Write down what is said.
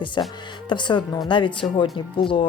Та все одно, навіть сьогодні було.